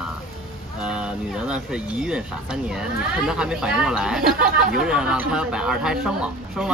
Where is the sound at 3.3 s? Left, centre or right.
Centre.